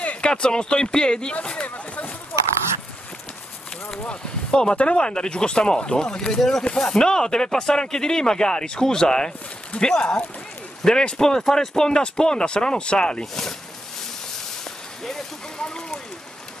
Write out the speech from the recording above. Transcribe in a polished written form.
Cazzo, non sto in piedi. Oh, ma te ne vuoi andare giù con sta moto? No, voglio vedere quello che fa. No, deve passare anche di lì magari, scusa, eh. Di qua? Deve fare sponda a sponda, se no non sali. Viene su prima lui.